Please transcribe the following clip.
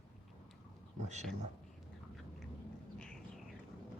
Maşallah.